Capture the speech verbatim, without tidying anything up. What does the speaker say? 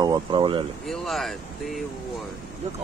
Отправляли. Вила, ты его.